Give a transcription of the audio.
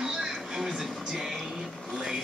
It was a day later.